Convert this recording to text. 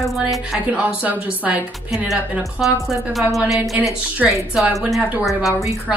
I wanted. I can also just like pin it up in a claw clip if I wanted, and it's straight, so I wouldn't have to worry about recurling.